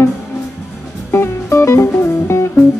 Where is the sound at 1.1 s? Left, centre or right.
Left.